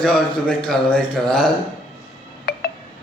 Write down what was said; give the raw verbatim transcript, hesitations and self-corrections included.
त्याच्यावर तुम्ही कारवाई कराल.